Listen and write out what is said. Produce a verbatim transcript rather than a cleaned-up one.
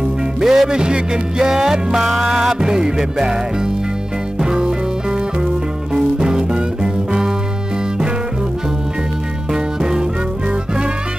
Maybe she can get my baby back.